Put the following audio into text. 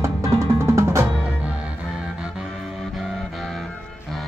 (no speech)